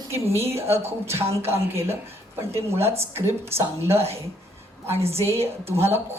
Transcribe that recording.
की मी खूप छान काम केलं, पण ते मुळात स्क्रिप्ट चांगलं आहे आणि जे तुम्हाला.